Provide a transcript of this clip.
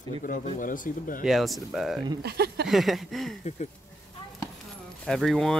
Flip it over, let us see the back. Yeah, let's see the back. Everyone.